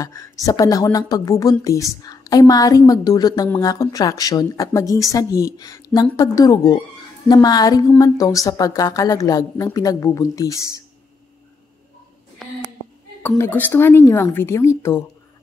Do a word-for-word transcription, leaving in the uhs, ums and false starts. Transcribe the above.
Sa panahon ng pagbubuntis ay maaaring magdulot ng mga contraction at maging sanhi ng pagdurugo na maaaring humantong sa pagkakalaglag ng pinagbubuntis. Kung nagustuhan ninyo ang videong ito,